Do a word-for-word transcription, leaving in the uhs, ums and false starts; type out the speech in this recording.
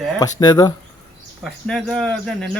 ಫಸ್ಟ್ನೇದು? ಫಸ್ಟ್ನೇದು ಅದೇ ನಿನ್ನೆ.